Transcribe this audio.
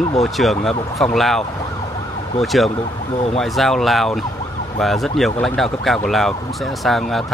Bộ trưởng Bộ Quốc phòng Lào, Bộ trưởng Bộ Ngoại giao Lào và rất nhiều các lãnh đạo cấp cao của Lào cũng sẽ sang.